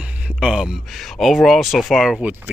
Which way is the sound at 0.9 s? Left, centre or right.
Centre.